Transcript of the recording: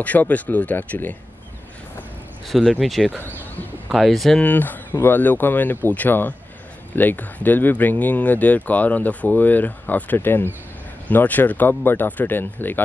Workshop is closed actually. So let me check. Kaizen वालों का मैंने पूछा, like they'll be bringing their car on the 4 after 10. Not sure कब, but after 10. Like.